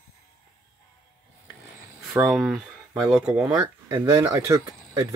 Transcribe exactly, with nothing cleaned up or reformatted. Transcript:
From my local Walmart. And then I took